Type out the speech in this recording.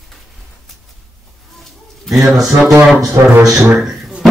107 mstari wa 20.